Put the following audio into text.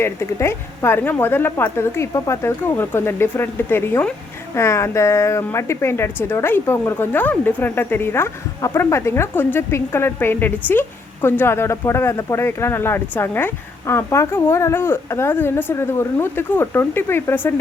எடுத்துக்கிட்டேன். பாருங்கள், முதல்ல பார்த்ததுக்கு இப்போ பார்த்ததுக்கு உங்களுக்கு கொஞ்சம் டிஃப்ரெண்ட்டு தெரியும். அந்த மட்டி பெயிண்ட் அடித்ததோட இப்போ உங்களுக்கு கொஞ்சம் டிஃப்ரெண்ட்டாக தெரியுதா? அப்புறம் பார்த்திங்கன்னா கொஞ்சம் pink colour paint அடித்து கொஞ்சம் அதோட புடவை, அந்த புடவைக்கெல்லாம் நல்லா அடித்தாங்க. பார்க்க ஓரளவு, அதாவது என்ன சொல்கிறது, ஒரு 100க்கு ஒரு 25%